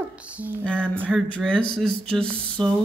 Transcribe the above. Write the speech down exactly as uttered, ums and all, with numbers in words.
And her dress is just so